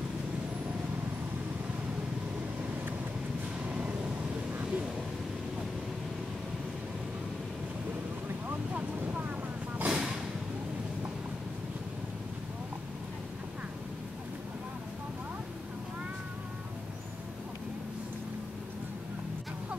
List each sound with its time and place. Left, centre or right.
3.6 s vehicle: right
8.5 s vehicle: right
9.8 s a sound: right